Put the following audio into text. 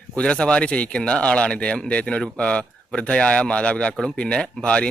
കുതിരസവാരി ചെയ്യിക്കുന്ന ആളാണ് ഇദ്ദേഹം. ഇദ്ദേഹത്തിനൊരു വൃദ്ധയായ മാതാപിതാക്കളും പിന്നെ ഭാര്യയും.